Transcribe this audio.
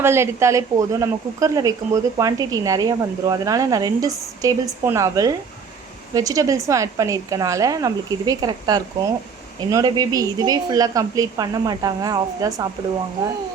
அவல் எடுத்தாலே போதும். நம்ம குக்கரில் வைக்கும்போது குவான்டிட்டி நிறையா வந்துடும். அதனால் நான் 2 டேபிள் ஸ்பூன் அவல், வெஜிடபிள்ஸும் ஆட் பண்ணியிருக்கனால நம்மளுக்கு இதுவே கரெக்டாக இருக்கும். என்னோடய பேபி இதுவே ஃபுல்லாக கம்ப்ளீட் பண்ண மாட்டாங்க, ஆஃப் தான் சாப்பிடுவாங்க.